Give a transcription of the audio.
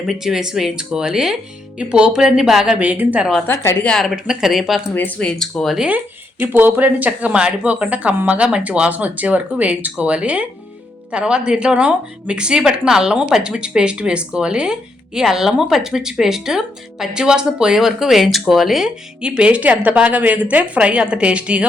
మిర్చి వేసి వేయించుకోవాలి. ఈ పోపులన్నీ బాగా వేగిన తర్వాత కడిగి ఆరబెట్టుకున్న కరివేపాకును వేసి వేయించుకోవాలి. ఈ పోపులన్నీ చక్కగా మాడిపోకుండా కమ్మగా మంచి వాసన వచ్చే వరకు వేయించుకోవాలి. తర్వాత దీంట్లో మనం మిక్సీ పట్టుకున్న అల్లము పచ్చిమిర్చి పేస్ట్ వేసుకోవాలి. ఈ అల్లము పచ్చిమిర్చి పేస్ట్ పచ్చి వాసన పోయే వరకు వేయించుకోవాలి. ఈ పేస్ట్ ఎంత బాగా వేగితే ఫ్రై అంత టేస్టీగా.